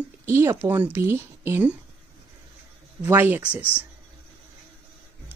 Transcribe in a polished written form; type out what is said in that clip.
E upon B in y axis.